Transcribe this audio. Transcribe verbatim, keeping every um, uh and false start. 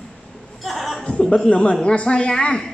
Ba't naman? Masaya.